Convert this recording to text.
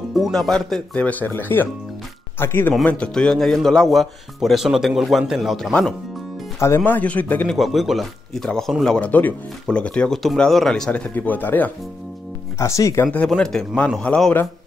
Una parte debe ser lejía. Aquí de momento estoy añadiendo el agua, por eso no tengo el guante en la otra mano. Además, yo soy técnico acuícola y trabajo en un laboratorio, por lo que estoy acostumbrado a realizar este tipo de tareas. Así que antes de ponerte manos a la obra,